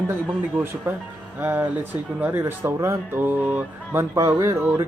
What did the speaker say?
Ibang negosyo pa. Let's say, kunwari, restaurant o manpower o.